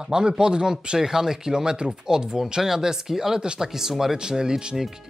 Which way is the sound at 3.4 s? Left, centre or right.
Right.